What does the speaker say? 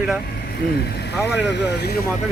కావాలి రింగ్ మాత్రం.